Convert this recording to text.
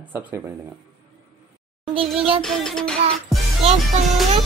Subscribe பண்ணிடுங்க. இந்த video பிடிச்சிருந்தா லைக் பண்ணுங்க.